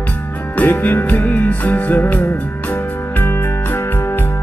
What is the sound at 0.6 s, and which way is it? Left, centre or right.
Music, left.